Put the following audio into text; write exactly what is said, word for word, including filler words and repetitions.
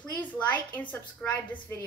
Please like and subscribe this video.